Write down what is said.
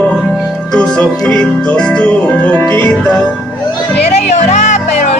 Tus ojitos, tu boquita. Quiere llorar, pero.